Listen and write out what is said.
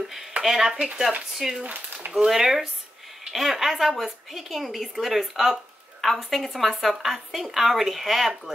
And I picked up two glitters. And as I was picking these glitters up, I was thinking to myself, I think I already have glitter.